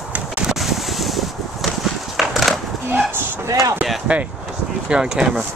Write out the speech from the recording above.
Down. Yeah. Hey, you're on camera.